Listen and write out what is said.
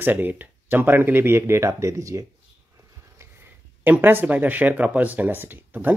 A date. Champaran के लिए भी एक डेट आप दे दीजिए। Impressed by the sharecroppers tenacity, तो गांधी।